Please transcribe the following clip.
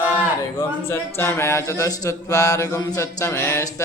चत्वारिपुंशच्च मे चतुश्चत्वारिपुंशच्च मे।